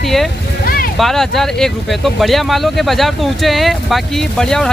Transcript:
है 12,001 रुपये। तो बढ़िया मालों के बाजार तो ऊंचे हैं, बाकी बढ़िया और।